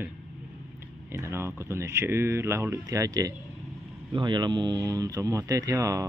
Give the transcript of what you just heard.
Hiện tại nó có tuần này sẽ lại hậu lự thì ai chị cứ hỏi là muốn giống một tết theo.